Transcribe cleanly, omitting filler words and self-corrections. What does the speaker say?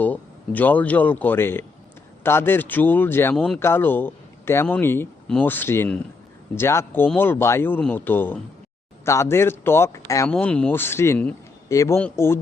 জ্বলজ্বল করে। তাদের চুল যেমন কালো তেমনই মসৃণ, যা কোমল বায়ুর মতো। তাদের ত্বক এমন মসৃণ এবং।